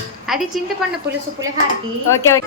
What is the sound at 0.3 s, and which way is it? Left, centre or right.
Speech, centre.